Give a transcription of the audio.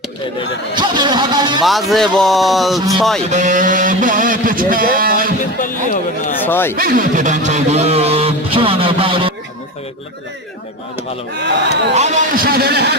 বাজে বল, 6 6। সীমানার বাইরে। আবার।